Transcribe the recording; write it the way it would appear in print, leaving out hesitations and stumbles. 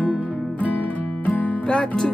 Back to